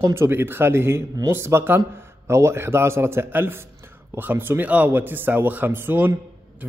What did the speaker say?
قمت بإدخاله مسبقا، فهو 11559.